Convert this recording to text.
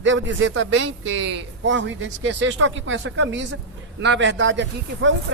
Devo dizer também que, corre o risco de a gente esquecer, estou aqui com essa camisa, na verdade aqui, que foi um